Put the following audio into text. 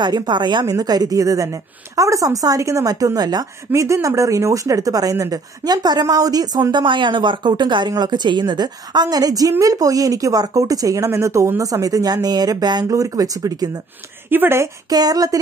കാര്യം പറയാമെന്ന് കരുതിയത് തന്നെ. അവിടെ സംസാരിക്കുന്ന മറ്റൊന്നുമല്ല, മിഥുൻ നമ്മുടെ റിനോഷിന്റെ അടുത്ത് പറയുന്നുണ്ട്, ഞാൻ പരമാവധി സ്വന്തമായാണ് വർക്കൗട്ടും കാര്യങ്ങളൊക്കെ ചെയ്യുന്നത്. അങ്ങനെ ജിമ്മിൽ പോയി എനിക്ക് വർക്കൗട്ട് ചെയ്യണമെന്ന് തോന്നുന്ന സമയത്ത് ഞാൻ നേരെ ബാംഗ്ലൂർക്ക് വെച്ച് പിടിക്കുന്നു. ഇവിടെ കേരളത്തിൽ